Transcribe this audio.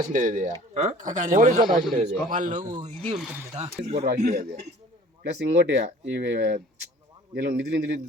రాసిండేది ఇది. పోలీసు వాళ్ళు రాసిండేది ఇది. వాళ్ళు ఇది ఉంటుంది కదా. బోర్డు రాసిండేది అది. ప్లస్ ఇంకోటి, ఇవి దీనిలో నిధులు.